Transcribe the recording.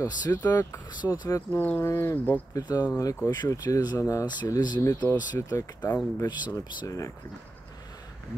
Свитък, съответно, и Бог пита, нали, кой ще отиде за нас, или вземи този свитък, там вече са написали някакви.